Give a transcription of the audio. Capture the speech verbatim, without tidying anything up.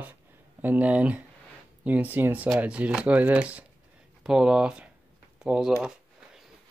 And then you can see inside. So you just go like this, pull it off, falls off.